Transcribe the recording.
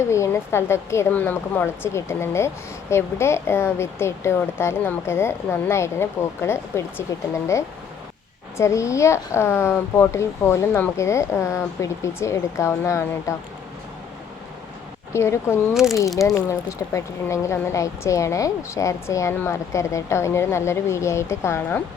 വീണ സ്ഥലത്തൊക്കെ ഇത് നമുക്ക് മുളച്ച് കിട്ടുന്നുണ്ട്. എവിടെ വിത്ത് ഇട്ട് കൊടുത്താലും നമുക്കത് നന്നായിട്ട് തന്നെ പൂക്കൾ പിടിച്ച് കിട്ടുന്നുണ്ട്. ചെറിയ പോട്ടിൽ പോലും നമുക്കിത് പിടിപ്പിച്ച് എടുക്കാവുന്നതാണ് കേട്ടോ. ഈ ഒരു കുഞ്ഞു വീഡിയോ നിങ്ങൾക്ക് ഇഷ്ടപ്പെട്ടിട്ടുണ്ടെങ്കിൽ ഒന്ന് ലൈക്ക് ചെയ്യണേ, ഷെയർ ചെയ്യാനും മറക്കരുത് കേട്ടോ. ഇനിയൊരു നല്ലൊരു വീഡിയോ ആയിട്ട് കാണാം.